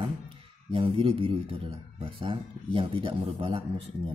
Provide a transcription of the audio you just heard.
Yang biru-biru itu adalah basa, yang tidak merubah lakmus ini.